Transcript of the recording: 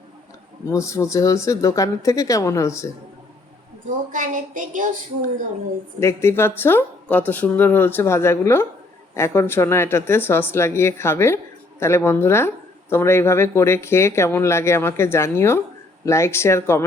মুচমুচে হয়েছে। দোকানের থেকে কেমন হয়েছে? দোকানের থেকেও সুন্দর হয়েছে। দেখতেই পাচ্ছ কত সুন্দর হয়েছে ভাজাগুলো। এখন সোনা এটাতে সস লাগিয়ে খাবে। তাহলে বন্ধুরা, তোমরা এইভাবে করে খেয়ে কেমন লাগে আমাকে জানিও। Like, share, comment.